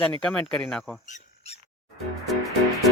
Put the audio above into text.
Comment કરી નાખો.